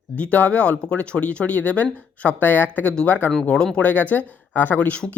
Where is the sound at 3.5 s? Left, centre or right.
Centre.